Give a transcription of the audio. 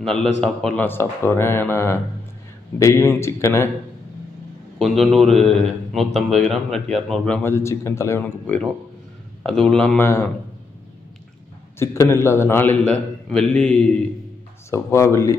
நல்ல சாப்பாடெலாம் சாப்பிட்டு வரேன். ஏன்னா டெய்லியும் சிக்கனு கொஞ்சோண்டு ஒரு 150 கிராம் இல்லாட்டி 200 கிராமாச்சும் சிக்கன் தலைவனுக்கு போயிடும். அதுவும் இல்லாமல் சிக்கன் இல்லாத நாள் இல்லை. வெள்ளி, செவ்வாய் வெள்ளி.